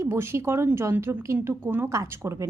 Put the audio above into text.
বশীকরণ যন্ত্র কিন্তু কোনো কাজ করবে না।